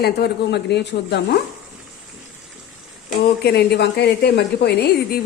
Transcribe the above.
ఎంతవరకు మగ్గినాయో చూద్దాము. ఓకేనండి, వంకాయలు అయితే మగ్గిపోయినాయి. ఇది.